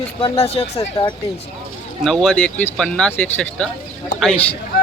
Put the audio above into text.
50 61 88. 9021506180.